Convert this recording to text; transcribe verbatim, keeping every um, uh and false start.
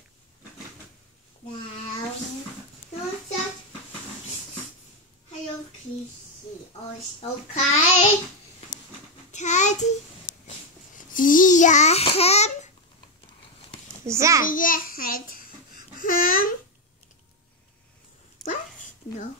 Now, no such Hello Kitty. Okay. Teddy. Yeah, him. Is that? Yeah, head. Him. What? No.